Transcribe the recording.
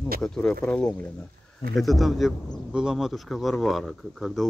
Ну, которая проломлена. Это там, где была матушка Варвара, когда